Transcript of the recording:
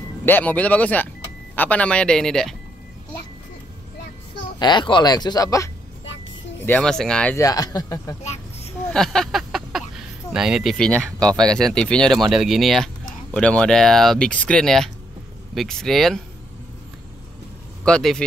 Dek, mobilnya bagus nggak? Apa namanya, Dek, ini, Dek? Lexus. Kok Lexus apa? Lexus. Dia mah sengaja. Lexus. Nah, ini TV-nya. Kalau saya kasih TV-nya udah model gini ya. Udah model big screen ya. Big screen. Kok TV